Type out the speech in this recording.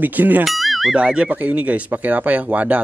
Bikinnya. Udah aja pakai ini guys, pakai apa ya? Wadah.